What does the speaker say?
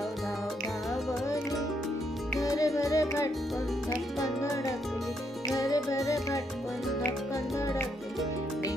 धाव धावली, घर भर भटकून धपकन धडकली, घर भर भटकून धपकन धडकली.